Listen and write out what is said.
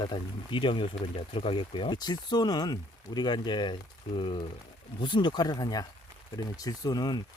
미량 요소로 이제 들어가겠고요. 질소는 우리가 이제 그 무슨 역할을 하냐? 그러면 질소는